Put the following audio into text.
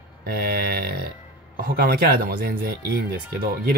他のキャラでも全然いいんですけど、ギル